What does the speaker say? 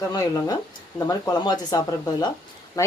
இல்லைங்க. இந்த மாதிரி குழம்பா வச்சு சாப்பிட்றதுக்கு பதிலாக.